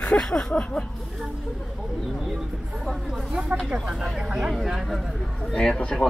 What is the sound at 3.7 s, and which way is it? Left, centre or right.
A man's voice, centre.